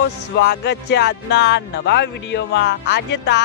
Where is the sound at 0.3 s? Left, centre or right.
Left.